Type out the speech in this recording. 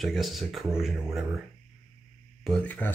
I guess it's a corrosion or whatever. But the capacitor.